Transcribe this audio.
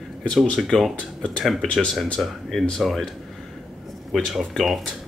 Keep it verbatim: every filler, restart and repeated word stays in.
It's also got a temperature sensor inside, which I've got.